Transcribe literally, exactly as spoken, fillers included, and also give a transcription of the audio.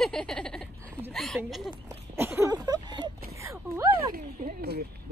Just your fingers. Okay.